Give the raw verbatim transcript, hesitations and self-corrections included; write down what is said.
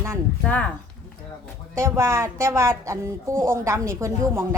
นั่น จ้า แต่ว่าแต่ว่าอันปู่องค์ดำนี่เพิ่นอยู่หม่องใด